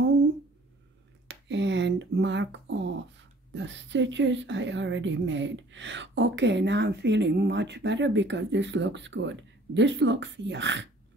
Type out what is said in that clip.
And mark off the stitches I already made. Okay, now I'm feeling much better because this looks good. This looks yuck.